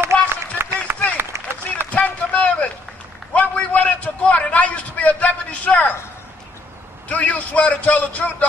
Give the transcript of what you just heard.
Washington, D.C. and see the Ten Commandments. When we went into court, and I used to be a deputy sheriff, do you swear to tell the truth, the